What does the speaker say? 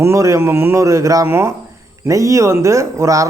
300 கிராமும், நெய் வந்து ஒரு அரை.